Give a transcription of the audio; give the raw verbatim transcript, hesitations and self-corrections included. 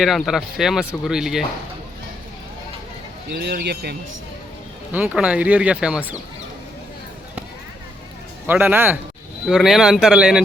ಒಂಥರ ಫೇಮಸ್ ಗುರು ಇಲ್ಲಿಗೆ. ಹಿರಿಯರಿಗೆ ಫೇಮಸ್. ಹ್ಞೂ ಕಣ, ಹಿರಿಯರಿಗೆ ಫೇಮಸ್ಸು. ಹೊರಡೋಣ. ಇವ್ರನ್ನೇನೋ ಅಂತಾರಲ್ಲ, ಏನೇನು.